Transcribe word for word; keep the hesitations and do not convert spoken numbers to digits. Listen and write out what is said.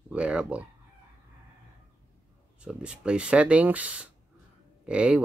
wearable. So display settings. Okay.